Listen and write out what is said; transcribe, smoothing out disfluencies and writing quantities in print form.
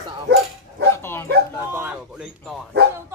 Sợ không? To. Con này của cậu Linh to.